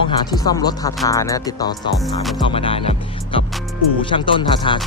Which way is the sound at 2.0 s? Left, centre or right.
Centre.